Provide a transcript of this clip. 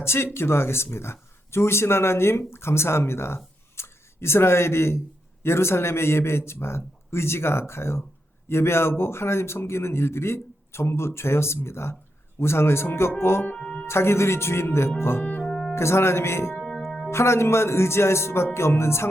같이 기도하겠습니다. 좋으신 하나님, 감사합니다. 이스라엘이 예루살렘에 예배했지만 의지가 악하여 예배하고 하나님 섬기는 일들이 전부 죄였습니다. 우상을 섬겼고 자기들이 주인 됐고, 그래서 하나님이 하나님만 의지할 수밖에 없는 상황.